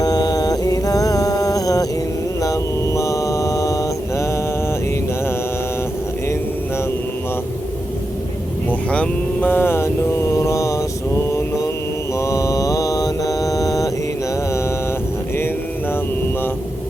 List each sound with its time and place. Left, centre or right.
0.0 s mantra: left
2.4 s a sound: left
8.9 s mantra: centre; by 10.8 s left
12.2 s mantra: left